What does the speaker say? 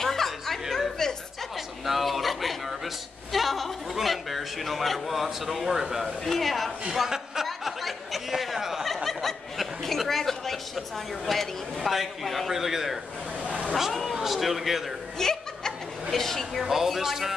Birthdays I'm together. nervous. That's awesome. No, don't be nervous. No. We're going to embarrass you no matter what, so don't worry about it. Yeah. Well, congratulations. Yeah. Congratulations on your wedding, by the Thank you. I way. pretty look at there. We're still together. Yeah. Is she here with you on your All this time.